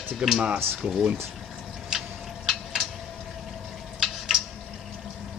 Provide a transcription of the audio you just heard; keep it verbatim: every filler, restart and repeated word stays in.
Maß gewohnt.